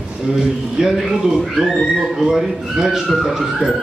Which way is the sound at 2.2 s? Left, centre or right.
Centre.